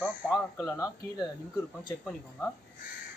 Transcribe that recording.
பார்க்கலனா கீழே லிங்க் இருக்கும், செக் பண்ணிக்கோங்க.